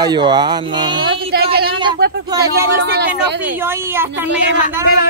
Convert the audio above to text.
Joana. No, que ustedes llegaron después porque ustedes fueron a la que no fui yo y hasta me mandaron.